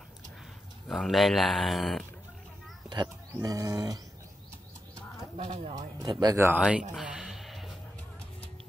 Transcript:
Còn đây là thịt ba gọi.